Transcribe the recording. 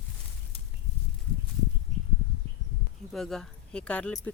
हे बघा, हे कारलं.